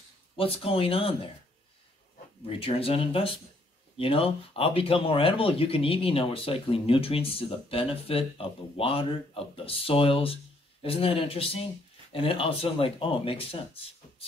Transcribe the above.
What's going on there? Returns on investment. You know, I'll become more edible. You can eat me. Now we're cycling nutrients to the benefit of the water, of the soils. Isn't that interesting? And then all of a sudden, like, oh, it makes sense.